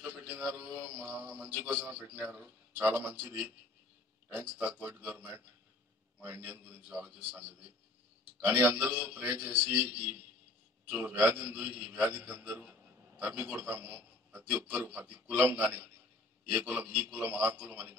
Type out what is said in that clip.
పెట్టినారు, మా మంచి కోసమే పెట్టినారు, చాలా మంచిది. Thanks the Kuwait government, మా ఇండియన్ గురించి ఆలోచిస్తుంది. కానీ అందరూ ప్రే చేసి ఈ వ్యాధి ఉంది, ఈ వ్యాధికి అందరూ తరిమి కొడతాము. ప్రతి ఒక్కరు, ప్రతి కులం కానీ, ఏ కులం ఈ కులం ఆ కులం అని.